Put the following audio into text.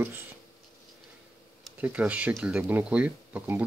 Tekrar şu şekilde bunu koyup bakın.